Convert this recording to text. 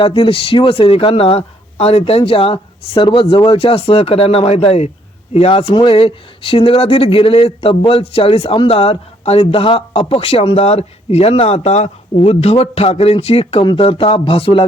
यातील शिवसैनिकांना आणि त्यांच्या सर्व जवळच्या सहकाऱ्यांना माहीत आहे. याचमुळे शिंदेगटातील गेलेले तब्बल 40 आमदार आणि 10 अपक्ष आमदार यांना आता उद्धव ठाकरेंची कमतरता भासू लागली.